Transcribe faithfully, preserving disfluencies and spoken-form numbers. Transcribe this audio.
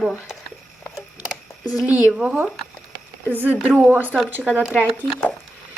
З лівого, з другого стовпчика на третій.